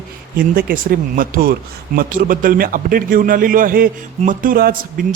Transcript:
हिंद केसरी मथुर. मथुरबद्दल मी update घेऊन आलेलो आहे. मथुर आज.